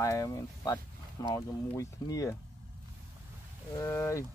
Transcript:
មានសាច់មកជាមួយគ្នាអើយ។